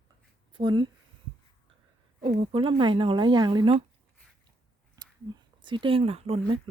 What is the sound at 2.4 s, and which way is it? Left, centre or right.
Speech, right.